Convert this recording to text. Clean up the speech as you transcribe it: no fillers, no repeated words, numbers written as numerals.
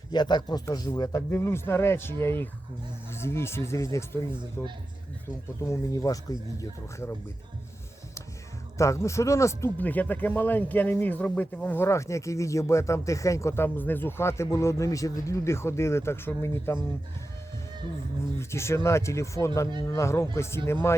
Я так просто живу. Я так дивлюсь на речі, я їх звісив з різних сторін, тому мені важко і відео трохи робити. Так, ну щодо наступних, я таке маленьке, я не міг зробити вам в горах ніяке відео, бо я там тихенько, там знизу хати були одне місце, де люди ходили, так що мені там тишина, телефон на громкості немає.